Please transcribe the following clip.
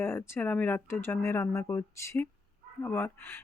আছে। আর আমি রাত্রের জন্যে রান্না করছি। আবার।